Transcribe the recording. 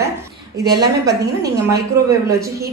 இது எல்லாமே பார்த்தீங்கன்னா நீங்கள் மைக்ரோவேவில் வச்சு ஹீட்